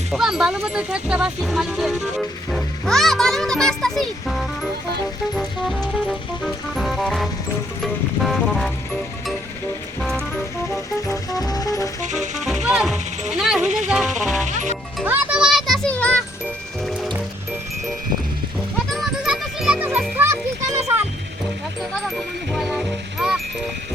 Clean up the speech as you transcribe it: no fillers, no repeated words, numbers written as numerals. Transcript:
ভালো মতো খেতটা বাসিস মালিকের। হ্যাঁ, ভালো মতো বাঁচতাছি। না হইলে যা। হ্যাঁ তো আইতাছি। হ্যাঁ, খেতের মধ্যে যাইতাছি, যাইতাছি, কি কামে সাল। একটা কথা কমানো ভয়। হ্যাঁ।